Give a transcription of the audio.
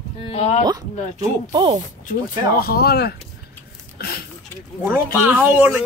Ủa? Ồ. Chú khó khó nè. Ủa, nó bao.